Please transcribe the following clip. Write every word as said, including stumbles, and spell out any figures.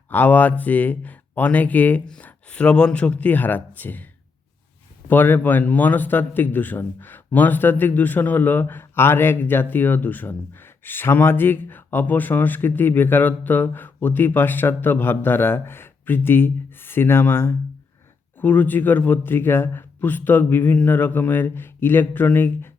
আওয়াজে অনেকে শ্রবণ শক্তি হারাচ্ছে। পরের পয়েন্ট, মনস্তাত্ত্বিক দূষণ। মনস্তাত্ত্বিক দূষণ হলো আর এক জাতীয় দূষণ। সামাজিক অপসংস্কৃতি, বেকারত্ব, অতি পাশ্চাত্য ভাবধারা, প্রীতি, সিনেমা, কুরুচিকর পত্রিকা, পুস্তক, বিভিন্ন রকমের ইলেকট্রনিক।